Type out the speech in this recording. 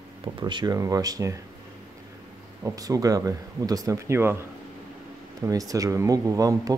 Poprosiłem właśnie obsługę, aby udostępniła to miejsce, żebym mógł Wam